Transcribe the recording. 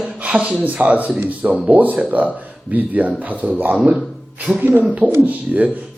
하신 사실이 있어 모세가 미디안 다섯 왕을 죽이는 동시에.